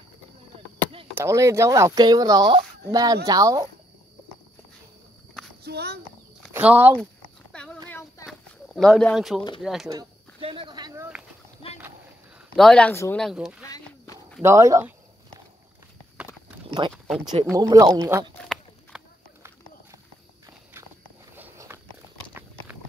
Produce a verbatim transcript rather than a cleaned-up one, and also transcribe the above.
Cháu lên cháu bảo kê vào đó. Ba cháu. Xuống. Không. Rồi đang xuống, đang xuống. Rồi đang xuống, đang xuống. Rồi rồi. Mày ông chết mồm lồng nữa.